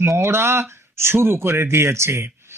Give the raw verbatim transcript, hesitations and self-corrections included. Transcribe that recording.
মহড়া শুরু করে দিয়েছে।